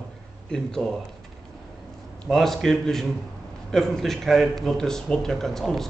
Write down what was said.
In der maßgeblichen Öffentlichkeit wird das Wort ja ganz anders.